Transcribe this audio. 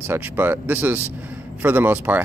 Such, but this is, for the most part,